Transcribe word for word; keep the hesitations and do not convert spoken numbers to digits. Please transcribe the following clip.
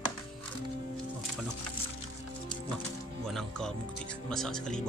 Oh, penuh. Wah, buah nangka pun kecil masak sekali.